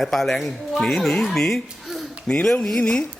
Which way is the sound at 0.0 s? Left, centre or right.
Centre.